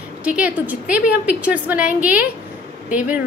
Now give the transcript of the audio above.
ठीक है, तो जितने भी हम पिक्चर्स बनाएंगे they will